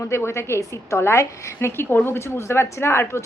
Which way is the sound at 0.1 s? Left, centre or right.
Left.